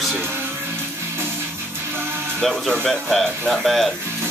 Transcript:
So that was our vet pack. Not bad.